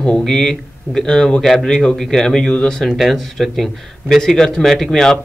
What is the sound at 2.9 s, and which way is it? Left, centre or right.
Speech, centre.